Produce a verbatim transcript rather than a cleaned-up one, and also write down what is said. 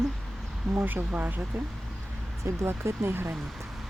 Може важити цей блакитний граніт.